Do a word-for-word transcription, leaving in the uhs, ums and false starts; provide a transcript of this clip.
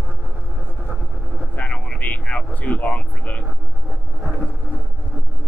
I don't want to be out too long for the.